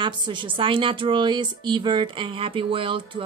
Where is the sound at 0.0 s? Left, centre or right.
Centre.